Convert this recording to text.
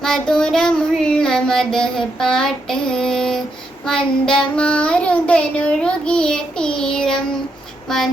മധുരമുള്ള മദ്ഹ് പാട്ട്, മന്ദമാരുതനൊഴുകിയ തീരം.